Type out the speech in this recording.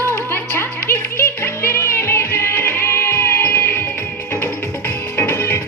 बचा इसकी खतरे में जान है।